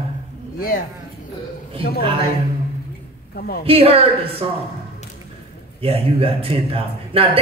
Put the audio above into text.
Yeah. Come on now. Come on. He heard the song. Yeah, you got 10,000. Now,